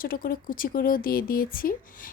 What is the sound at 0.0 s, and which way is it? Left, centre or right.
A woman's voice, left.